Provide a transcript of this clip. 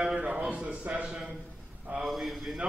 To host this session. We know.